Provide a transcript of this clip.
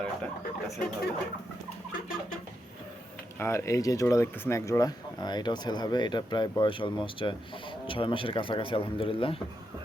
এটা সেল হবে। আর এই যে জোড়া দেখতেছেন এক জোড়া, এটাও সেল হবে। এটা প্রায় বয়স অলমোস্ট 6 মাসের কাছাকাছি আলহামদুলিল্লাহ।